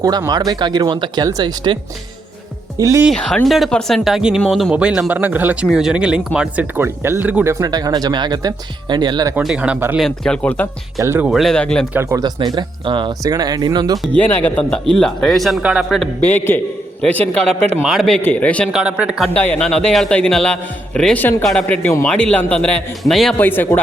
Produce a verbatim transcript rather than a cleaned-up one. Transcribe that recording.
ಕೂಡ ಮಾಡಬೇಕಾಗಿರುವಂಥ ಕೆಲಸ ಇಷ್ಟೇ. ಇಲ್ಲಿ ಹಂಡ್ರೆಡ್ ಪರ್ಸೆಂಟ್ ಆಗಿ ನಿಮ್ಮ ಒಂದು ಮೊಬೈಲ್ ನಂಬರ್ನ ಗೃಹಲಕ್ಷ್ಮಿ ಯೋಜನೆಗೆ ಲಿಂಕ್ ಮಾಡಿಸಿಟ್ಕೊಳ್ಳಿ. ಎಲ್ರಿಗೂ ಡೆಫಿನೆಟ್ ಆಗಿ ಹಣ ಜಮೆ ಆಗುತ್ತೆ. ಆ್ಯಂಡ್ ಎಲ್ಲರ ಅಕೌಂಟಿಗೆ ಹಣ ಬರಲಿ ಅಂತ ಕೇಳ್ಕೊಳ್ತಾ, ಎಲ್ರಿಗೂ ಒಳ್ಳೇದಾಗಲಿ ಅಂತ ಕೇಳ್ಕೊಳ್ತಾ ಸ್ನೇಹಿತರೆ, ಆ, ಸಿಗೋಣ. ಆ್ಯಂಡ್ ಇನ್ನೊಂದು ಏನಾಗತ್ತಂತ ಇಲ್ಲ, ration card update ಬೇಕೇ, ration card update ಮಾಡಬೇಕೇ, ration card update ಕಡ್ಡಾಯ. ನಾನು ಅದೇ ಹೇಳ್ತಾ ಇದ್ದೀನಲ್ಲ, ration card update ನೀವು ಮಾಡಿಲ್ಲ ಅಂತಂದರೆ ನಯ ಪೈಸೆ ಕೂಡ.